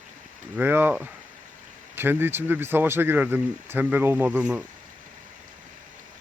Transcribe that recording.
Veya kendi içimde bir savaşa girerdim tembel olmadığımı.